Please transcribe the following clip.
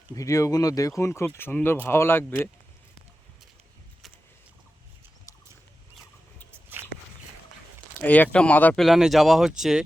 ভিডিওগুলো দেখুন, খুব সুন্দর ভালো লাগবে। এই একটা মাদার প্ল্যানে যাওয়া হচ্ছে।